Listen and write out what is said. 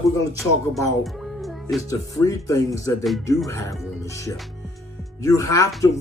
We're going to talk about is the free things that they do have on the ship. You have to